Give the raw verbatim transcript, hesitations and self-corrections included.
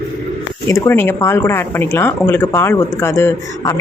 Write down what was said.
இது கூட நீங்கள் பால் கூட ஆட் பண்ணிக்கலாம். உங்களுக்கு பால் ஒத்துக்காது.